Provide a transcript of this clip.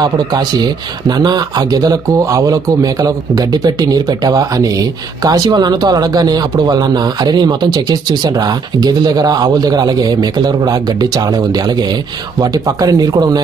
అప్పుడు కాశీ, నాన్న ఆ గేదెలకు ఆవులకు మేకలకు గడ్డి పెట్టి నీరు పెట్టావా అని కాశీ వాళ్ళ నాన్నతో అలా అడగగానే అప్పుడు వాళ్ళ నాన్న, అరే నేను మొత్తం చెక్ చేసి చూశాను రా, గేదెల దగ్గర ఆవుల దగ్గర అలాగే మేకల దగ్గర కూడా గడ్డి చాలానే ఉంది, అలాగే వాటి పక్కనే నీరు కూడా ఉన్నాయి.